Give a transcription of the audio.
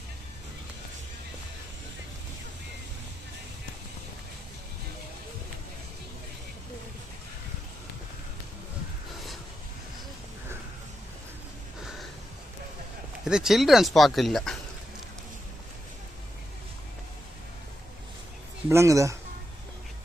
இது children's park இல்லை, விளங்குதா?